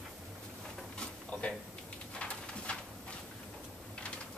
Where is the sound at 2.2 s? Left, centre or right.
Centre.